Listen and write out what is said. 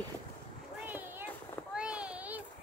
Please, please.